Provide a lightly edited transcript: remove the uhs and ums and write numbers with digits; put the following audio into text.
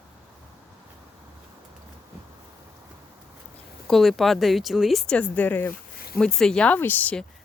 Коли падають листя з дерев, ми це явище